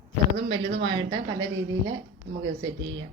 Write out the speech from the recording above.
ചെറുതും വലുതുമായിട്ട് പല രീതിയിൽ നമുക്കിത് സെറ്റ് ചെയ്യാം.